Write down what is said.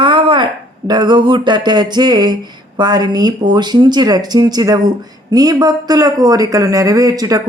వాడగవుటచే వారిని పోషించి రక్షించిదవు. నీ భక్తుల కోరికలు నెరవేర్చుటకు.